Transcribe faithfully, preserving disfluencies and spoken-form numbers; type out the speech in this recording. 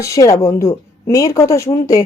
সেরা বন্ধু। মেয়ের কথা শুনতে।